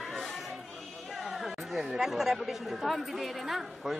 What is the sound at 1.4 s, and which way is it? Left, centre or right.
Chatter, centre.